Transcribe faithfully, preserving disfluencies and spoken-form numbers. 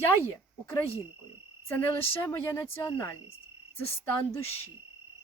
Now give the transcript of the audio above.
Я є українкою. Це не лише моя національність, це стан душі.